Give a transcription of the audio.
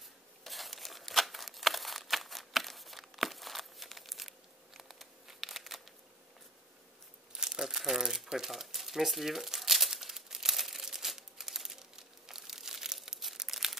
Hop, je prépare mes sleeves.